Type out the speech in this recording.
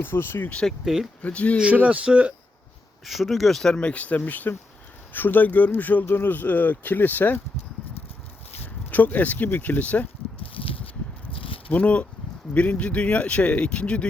Nüfusu yüksek değil. Peki Şurası, şunu göstermek istemiştim. Şurada görmüş olduğunuz kilise çok eski bir kilise. Bunu Birinci Dünya şey ikinci Dünya.